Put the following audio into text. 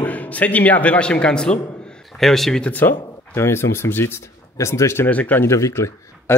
Sedím já ve vašem kanclu? Hej, hoši, víte co? Já vám něco musím říct. Já jsem to ještě neřekl ani do weekly. Ale